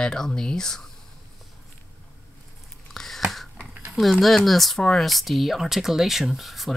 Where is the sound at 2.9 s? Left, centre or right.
Centre.